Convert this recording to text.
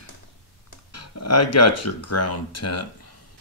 I got your ground tent.